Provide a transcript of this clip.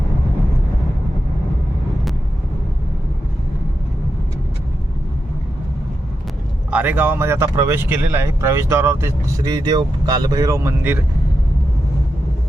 आरे गावामध्ये आता प्रवेश केलेला आहे. प्रवेशद्वारावरती श्रीदेव कालभैरव मंदिर.